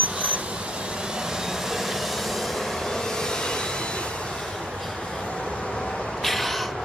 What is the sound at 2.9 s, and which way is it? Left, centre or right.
Vehicle, centre.